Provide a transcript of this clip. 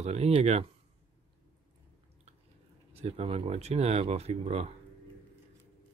Az a lényege. Szépen meg van csinálva a figura.